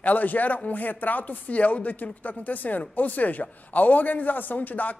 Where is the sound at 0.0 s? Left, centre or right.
Left.